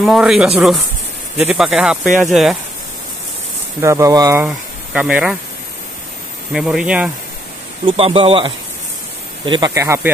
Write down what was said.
Memori Mas Bro. Jadi pakai HP aja ya. Udah bawa kamera, memorinya lupa bawa. Jadi pakai HP.